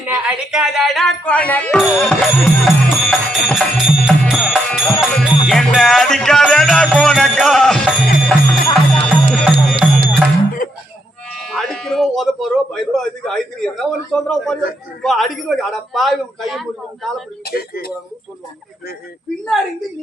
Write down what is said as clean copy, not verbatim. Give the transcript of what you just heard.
அடிக்காதடா கோணக்கா. என்ன அடிக்காதடா கோணக்கா. அடிக்கிறவோ உத போறோம் ஏதோ இதுக்கு ஐந்து என்ன ஒண்ணு சொல்றான் பாரு. இப்போ அடிக்கிறவங்க அடப்பா இவன் கையை முடிக்கும் காலை முடிக்கும் சொல்லுவாங்க. பின்னாடி இருந்து.